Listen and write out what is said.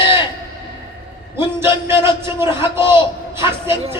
운전면허증을 하고 학생증.